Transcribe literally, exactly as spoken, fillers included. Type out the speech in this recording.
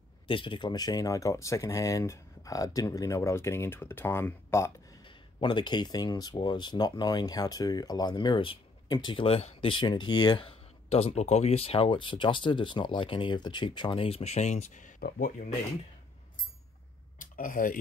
This particular machine I got secondhand. I uh, didn't really know what I was getting into at the time, but one of the key things was not knowing how to align the mirrors. In particular, this unit here doesn't look obvious how it's adjusted. It's not like any of the cheap Chinese machines, but what you'll need uh,